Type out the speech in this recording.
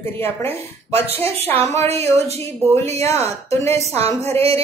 કરીએ આપણે. પછે શામળિયોજી બોલિયા, તુને સાંભરે.